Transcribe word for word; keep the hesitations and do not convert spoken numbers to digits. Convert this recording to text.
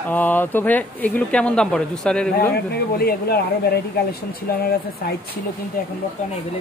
তো ভাই এগুলো কেমন দাম পড়ে জুসারের এগুলো? আমি আপনাকে বলি, এগুলোর আরো ভ্যারাইটি কালেকশন ছিল আমার কাছে, সাইজ ছিল, কিন্তু এখন বর্তমানে।